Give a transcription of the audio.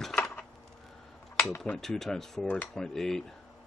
So 0.2 times 4 is 0.8.